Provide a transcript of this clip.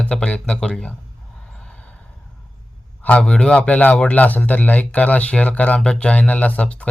प्रयत्न करूया. हा व्हिडिओ आपल्याला आवडला असेल तर लाईक करा, शेअर करा, आमच्या चॅनलला सबस्क्राईब.